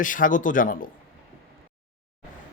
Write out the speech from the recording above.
স্বাগত জানালো।